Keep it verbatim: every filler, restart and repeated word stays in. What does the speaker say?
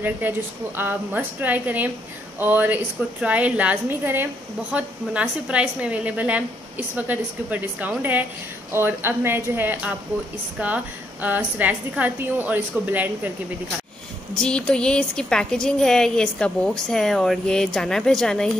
Product है जिसको आप मस्ट ट्राई करें और इसको ट्राई लाजमी करें। बहुत मुनासिब प्राइस में अवेलेबल है, इस वक्त इसके ऊपर डिस्काउंट है। और अब मैं जो है आपको इसका स्वैच दिखाती हूँ और इसको ब्लेंड करके भी दिखाती हूँ। जी तो ये इसकी पैकेजिंग है, ये इसका बॉक्स है और ये जाना पहचाना ही।